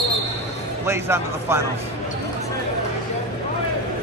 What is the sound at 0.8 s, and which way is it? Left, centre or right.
Speech, centre.